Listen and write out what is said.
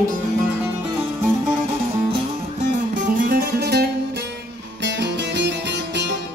(no speech)